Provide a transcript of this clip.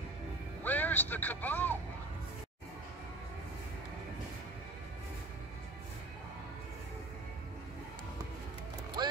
Where's the kaboom?